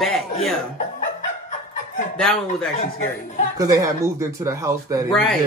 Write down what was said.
Back, yeah. That one was actually scary. Because they had moved into the house that